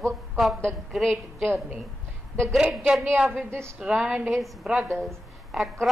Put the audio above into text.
Book of the Great Journey. The Great Journey of Yudhishthira and his brothers across.